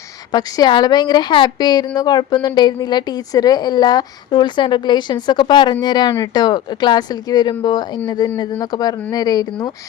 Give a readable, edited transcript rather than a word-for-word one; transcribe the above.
പക്ഷേ ആൾ ഭയങ്കര ഹാപ്പി ആയിരുന്നു, കുഴപ്പമൊന്നും ഉണ്ടായിരുന്നില്ല. ടീച്ചർ എല്ലാ rules and regulations ഒക്കെ പറഞ്ഞു തരാണ് കേട്ടോ. ക്ലാസ്സിലേക്ക് വരുമ്പോൾ ഇന്നത് ഇന്നത് എന്നൊക്കെ പറഞ്ഞു തരായിരുന്നു.